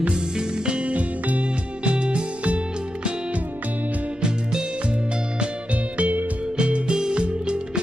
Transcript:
(no speech)